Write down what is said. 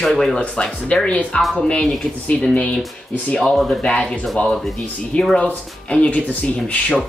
Show you what he looks like. So there he is, Aquaman. You get to see the name, you see all of the badges of all of the DC heroes, and you get to see him show.